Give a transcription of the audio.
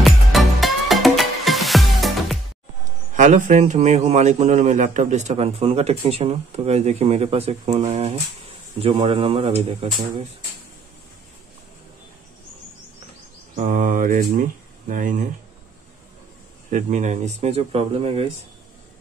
Hello friend, मैं हूं मालिक मंडल, मैं laptop, desktop and phone का टेक्नीशियन हूं। तो गाइस देखिए, मेरे पास एक फ़ोन आया है जो मॉडल नंबर अभी देखा था गाइस, Redmi 9 है, Redmi 9। इसमें जो प्रॉब्लम है गाइस,